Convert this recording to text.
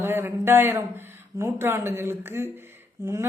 2000 நூற்றாண்டுகளுக்கு.